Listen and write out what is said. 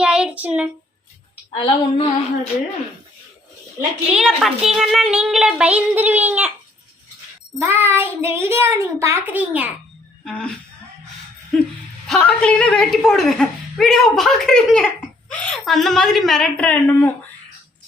ஆயிடுச்சுன்னு. அதெல்லாம் ஒன்றும் ஆகாது. எல்லாம் கீழே பார்த்தீங்கன்னா நீங்களே பயந்துருவீங்க. பாய். இந்த வீடியோவை நீங்க பாக்குறீங்க. பார்க்கலன்னா வெட்டி போடுவேன். வீடியோ பார்க்குறீங்க, அந்த மாதிரி மிரட்டுற என்னமோ.